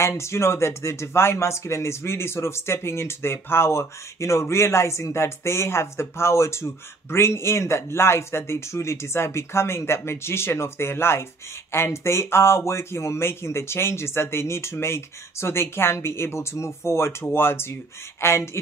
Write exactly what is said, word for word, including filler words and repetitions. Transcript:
And you know that the divine masculine is really sort of stepping into their power, you know, realizing that they have the power to bring in that life that they truly desire, becoming that magician of their life. And they are working on making the changes that they need to make so they can be able to move forward towards you. And it